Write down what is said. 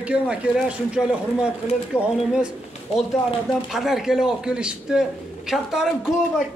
Alaykum akalar, shunchalik hurmat qilib ukaxonimiz Oltiariqdan подарка lar olib kelishibdi. Kaptarim ko'p.